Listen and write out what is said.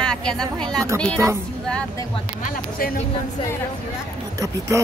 Aquí andamos en la mera ciudad de Guatemala, porque aquí es la mera ciudad. La capital.